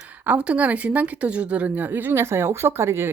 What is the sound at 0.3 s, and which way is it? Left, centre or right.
A woman's voice, centre.